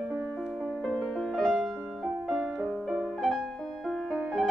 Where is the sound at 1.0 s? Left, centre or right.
Centre.